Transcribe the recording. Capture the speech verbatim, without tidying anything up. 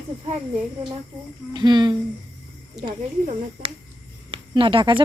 হুম। ঢাকায় ছিল না? না, ঢাকা।